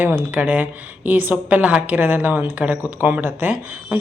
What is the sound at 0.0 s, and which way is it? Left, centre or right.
A woman's voice, right.